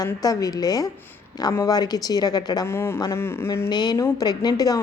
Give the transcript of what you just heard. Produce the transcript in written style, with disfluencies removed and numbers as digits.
అంతా వీళ్ళే. అమ్మవారికి చీర కట్టడము, నేను ప్రెగ్నెంట్గా.